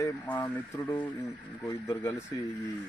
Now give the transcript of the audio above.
మా మిత్రుడు ఇంకో ఇద్దరు కలిసి ఈ